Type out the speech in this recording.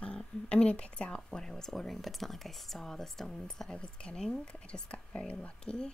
I mean, I picked out what I was ordering, but it's not like I saw the stones that I was getting. I just got very lucky.